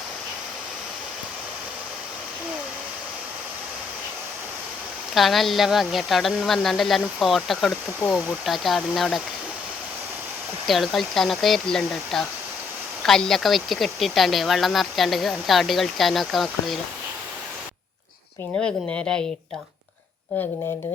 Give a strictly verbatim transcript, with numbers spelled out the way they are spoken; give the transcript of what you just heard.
കാണാൻ നല്ല ഭംഗിയാട്ടോ. അവിടെ നിന്ന് വന്നാണ്ട് എല്ലാവരും ഫോട്ടോ ഒക്കെ എടുത്ത് പോകും കേട്ടോ. ചാടുന്ന അവിടെയൊക്കെ കുട്ടികൾ കളിച്ചാനൊക്കെ വരലുണ്ട് കേട്ടോ. കല്ലൊക്കെ വെച്ച് കെട്ടിയിട്ടാണ്ട് വെള്ളം നിറച്ചാണ്ട് ചാടി കളിച്ചാനൊക്കെ മക്കൾ വരും. പിന്നെ വൈകുന്നേരമായി കേട്ടോ. വൈകുന്നേരം.